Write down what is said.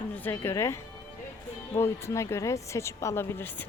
Göre, boyutuna göre seçip alabilirsiniz.